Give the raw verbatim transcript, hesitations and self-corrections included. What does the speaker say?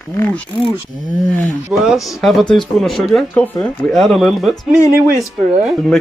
Whoosh, whoosh, whoosh. Glass, half a teaspoon of sugar, coffee. We add a little bit. Mini whisperer. To